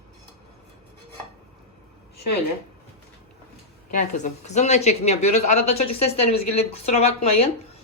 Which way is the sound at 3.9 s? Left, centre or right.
Left.